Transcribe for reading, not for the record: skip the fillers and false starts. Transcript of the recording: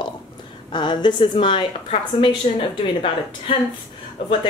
This is my approximation of doing about a tenth of what they